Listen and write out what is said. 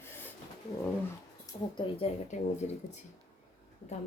তো এই জায়গাটায় মেজে রেখেছি।